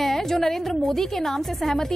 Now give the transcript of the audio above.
जो नरेंद्र मोदी के नाम से सहमति।